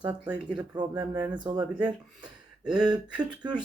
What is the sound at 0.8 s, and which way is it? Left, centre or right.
Speech, centre.